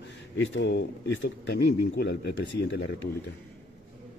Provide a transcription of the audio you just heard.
Esto también vincula al presidente de la República.